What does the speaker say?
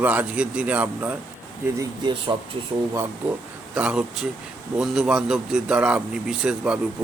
আজকের দিনে আপনার যেদিক দিয়ে সবচেয়ে সৌভাগ্য তা হচ্ছে বন্ধুবান্ধবদের দ্বারা আপনি বিশেষভাবে।